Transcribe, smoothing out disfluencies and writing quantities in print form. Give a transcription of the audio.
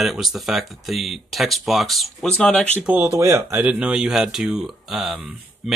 It was the fact that the text box was not actually pulled all the way out. I didn't know you had to